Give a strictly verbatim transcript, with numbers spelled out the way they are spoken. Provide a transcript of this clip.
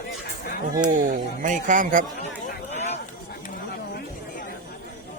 โอ้โห ไม่ข้ามครับ